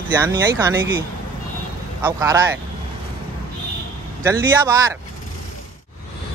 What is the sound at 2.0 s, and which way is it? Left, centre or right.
Speech, centre.